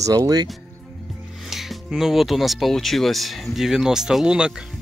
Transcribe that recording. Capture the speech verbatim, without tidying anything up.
Золы. Ну вот у нас получилось девяносто лунок.